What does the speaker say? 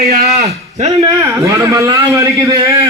ஐயா. சரிண்ணே. உடம்பெல்லாம் வலிக்குது.